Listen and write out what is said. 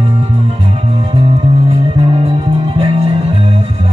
(no speech)